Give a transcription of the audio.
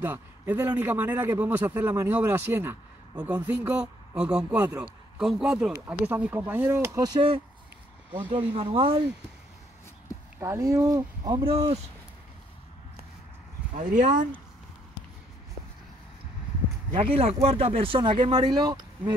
Es de la única manera que podemos hacer la maniobra Siena, o con 5 o con 4. Con 4, aquí están mis compañeros, José, control y manual, Caliu, hombros, Adrián, y aquí la cuarta persona que es Mariló, me